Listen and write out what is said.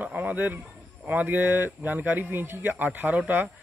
আমাদের জানকারি পেয়েছি যে 18টা।